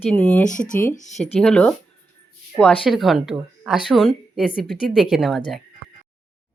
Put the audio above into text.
নিয়ে এসেছি সেটি হলো কোয়াশের ঘন্ট। আসুন রেসিপিটি দেখে নেওয়া যাক।